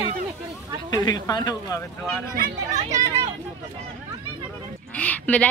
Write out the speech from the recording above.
विदाई।